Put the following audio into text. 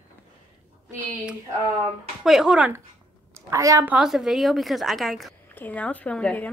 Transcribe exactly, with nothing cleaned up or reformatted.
The, um... Wait, hold on. I gotta pause the video because I gotta... Okay, now it's filming again.